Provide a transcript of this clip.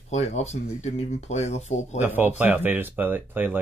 Playoffs, and they didn't even play the full playoffs. The full playoffs. They just played.